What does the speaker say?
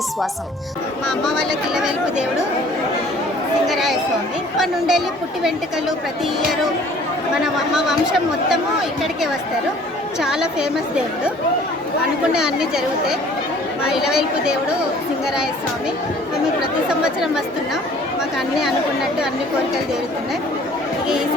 విశ్వాసం. మా అమ్మ వాళ్ళ కిల్లవెల్పు దేవుడు సింగరాయ స్వామి. అప్పటి నుండి వెళ్ళి పుట్టి వెంట్రుకలు ప్రతి ఇయరు మా వంశం మొత్తము ఇక్కడికే వస్తారు. చాలా ఫేమస్ దేవుడు. అనుకున్న అన్నీ జరుగుతాయి. మా ఇలవేల్పు దేవుడు సింగరాయ స్వామి. మేము ప్రతి సంవత్సరం వస్తున్నాం. మాకు అన్నీ అనుకున్నట్టు అన్ని కోరికలు తీరుతున్నాయి. ఇక ఈ